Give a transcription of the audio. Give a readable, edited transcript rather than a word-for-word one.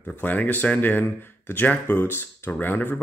They're planning to send in the jackboots to round everybody